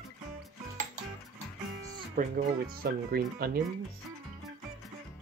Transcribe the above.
Sprinkle with some green onions.